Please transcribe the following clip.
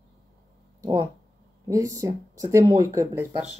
О, видите? С этой мойкой, блядь, паршивой.